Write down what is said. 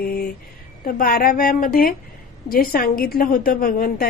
तर 12व्यामध्ये जे सांगितलं होतं भगवंतांनी.